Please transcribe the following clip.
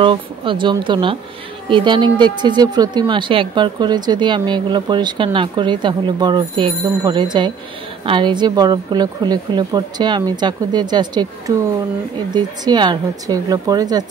বরফ জমতো না। ইদানিং দেখছি যে প্রতি মাসে একবার করে যদি আমি এগুলো পরিষ্কার না করি তাহলে বরফ দিয়ে একদম ভরে যায়। আর এই যে বরফগুলো খুলে খুলে পড়ছে, আমি চাকু দিয়ে জাস্ট একটু দিচ্ছি আর হচ্ছে এগুলো পড়ে যাচ্ছে।